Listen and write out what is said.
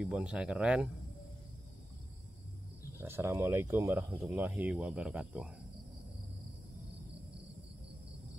Bonsai keren. Assalamualaikum warahmatullahi wabarakatuh.